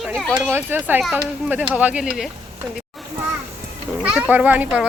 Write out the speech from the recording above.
आणि पर्वाच्या सायकलमध्ये हवा गेलेली आहे संदीप. ते परवा आणि परवा.